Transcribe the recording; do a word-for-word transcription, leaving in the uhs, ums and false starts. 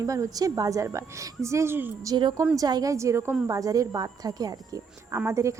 হচ্ছে বাজার বার। যে যেরকম জায়গায় যেরকম বাজারের বার থাকে আর কি। আমাদের এখানে।